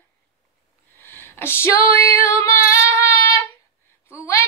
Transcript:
I show you my heart for when.